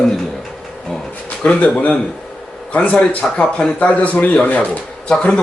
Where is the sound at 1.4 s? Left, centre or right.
Left.